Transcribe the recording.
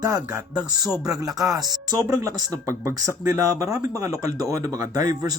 Dagat ng sobrang lakas. Sobrang lakas ng pagbagsak nila, maraming mga lokal doon ng mga divers.